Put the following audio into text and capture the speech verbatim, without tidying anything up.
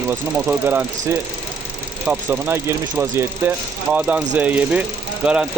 Firmasının motor garantisi kapsamına girmiş vaziyette. A'dan Z'ye bir garanti.